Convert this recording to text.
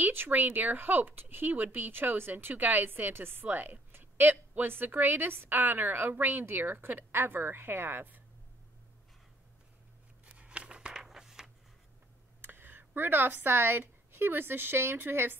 Each reindeer hoped he would be chosen to guide Santa's sleigh. It was the greatest honor a reindeer could ever have. Rudolph sighed. He was ashamed to have